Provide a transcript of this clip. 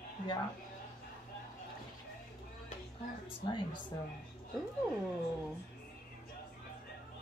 Yeah. Oh, it's nice though. Ooh.